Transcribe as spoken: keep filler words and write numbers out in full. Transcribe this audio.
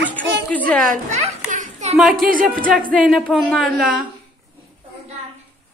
Çok güzel. Makyaj yapacak Zeynep onlarla.